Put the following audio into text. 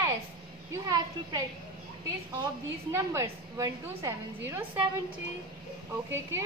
Yes, you have to practice of these numbers 1 2 7 0 70. Okay kids.